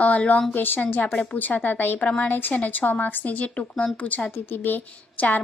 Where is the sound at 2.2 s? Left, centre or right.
Left.